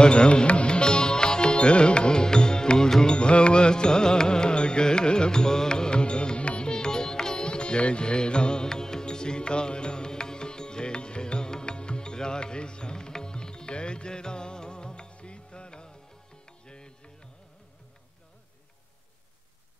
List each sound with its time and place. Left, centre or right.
0.0 s music: left
6.7 s music: left